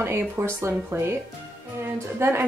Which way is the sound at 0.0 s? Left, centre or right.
Right.